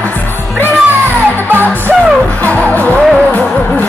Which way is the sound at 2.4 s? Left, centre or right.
Left.